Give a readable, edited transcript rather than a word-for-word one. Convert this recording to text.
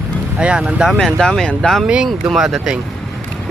Ayan, ang dami, ang dami, ang daming dumadating.